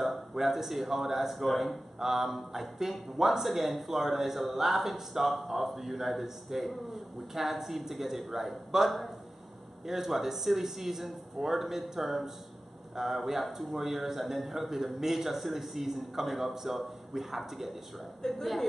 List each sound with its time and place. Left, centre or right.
0.0 s a man's voice: centre
18.2 s a man's voice: centre